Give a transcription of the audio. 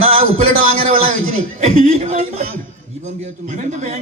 ഉപ്പിലിട്ട വാങ്ങനെ വെള്ളം വെച്ചിനി. ഇവന്റെ.